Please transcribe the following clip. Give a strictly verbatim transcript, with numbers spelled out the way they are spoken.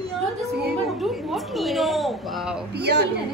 Dude, this woman, dude, what? Pino. Wow. Piano.